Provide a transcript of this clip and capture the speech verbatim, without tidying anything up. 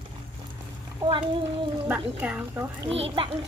Con bạn cao có bị bạn.